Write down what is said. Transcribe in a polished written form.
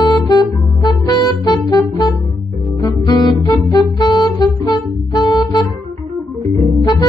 (no speech)